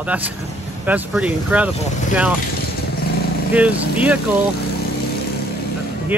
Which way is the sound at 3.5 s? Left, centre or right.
Centre.